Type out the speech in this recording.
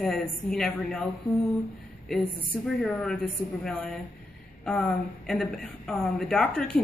Because you never know who is the superhero or the supervillain. And the doctor can